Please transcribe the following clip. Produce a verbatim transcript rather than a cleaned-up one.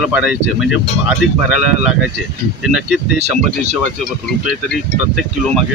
पडायचे, म्हणजे अधिक भरायला लागायचे, ते नक्कीच ते शंभर दीडशे रुपये तरी प्रत्येक किलो मागे.